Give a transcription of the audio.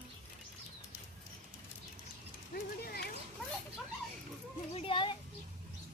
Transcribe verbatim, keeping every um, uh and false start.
Video આવે.